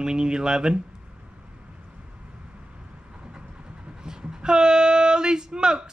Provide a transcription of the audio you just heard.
We need 11. Holy smokes!